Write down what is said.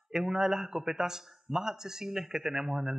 Es una de las escopetas más accesibles que tenemos en el